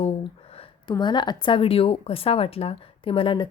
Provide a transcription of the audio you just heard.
तुम्हाला आजचा व्हिडिओ कसा वाटला ते मला नक्की.